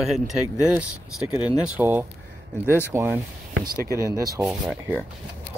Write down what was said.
Go ahead and take this, stick it in this hole, and this one, and stick it in this hole right here.